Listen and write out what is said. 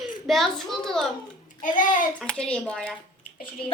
Beyaz çikolatalı. Evet. Aşırı iyi bu arada. Aşırı iyi.